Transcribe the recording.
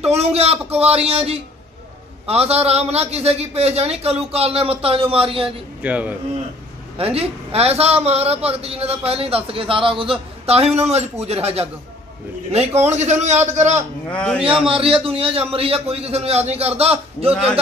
टोलूंगे आप कुवारियां जी। आसा राम ना किसे की पेश जानी, कलू काल ने मत्तां जो मारियां जी। क्या बात है। हैं जी, ऐसा हमारा भगत जी ने तो पहले ही दस के सारा कुछ, तां ही उन्हां नूं अज पूज रहा जग। नहीं कौन किसे नूं याद करा? दुनिया मर रही है, दुनिया जम रही है, कोई किसे नूं याद नहीं करदा। जो चंगा।